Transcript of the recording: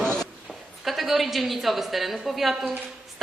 W kategorii dzielnicowy z terenu powiatu.